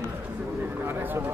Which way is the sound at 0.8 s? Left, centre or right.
Right.